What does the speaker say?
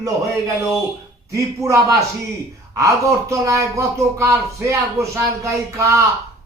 হয়ে গেল ত্রিপুরাবাসী। আগরতলায় গতকাল শ্রেয়া ঘোষাল গায়িকা।